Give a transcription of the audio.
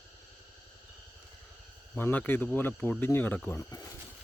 മണ്ണൊക്കെ ഇതുപോലെ പൊടിഞ്ഞ് കിടക്കുവാണ്.